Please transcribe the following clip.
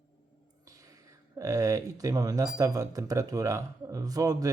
I tutaj mamy nastawa, temperatura wody.